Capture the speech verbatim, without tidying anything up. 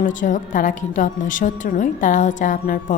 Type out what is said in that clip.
আলোচক তারা কিন্তু আপনার শত্রু নয়, তারা হচ্ছে আপনার।